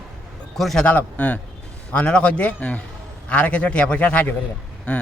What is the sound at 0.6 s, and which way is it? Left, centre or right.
Speech, centre.